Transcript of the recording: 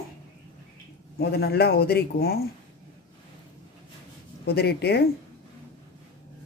நல்லா உதறிக்குவோம். உதறிட்டு.